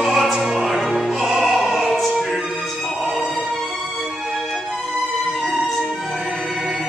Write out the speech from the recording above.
Time.